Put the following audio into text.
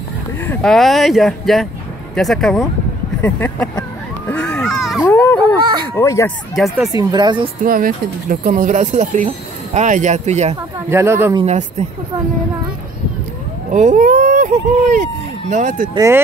Ay, ya, ya. Ya se acabó. Oh, ya está sin brazos tú, a ver, con los brazos arriba. Ay, ya, tú ya. Papá, ya lo dominaste. Papá, mira. Uy, no, tú,